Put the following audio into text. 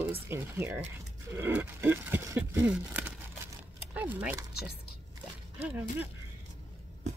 In here. I might just keep that. I don't know.